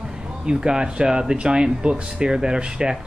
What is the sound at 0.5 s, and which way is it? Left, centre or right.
Speech, centre.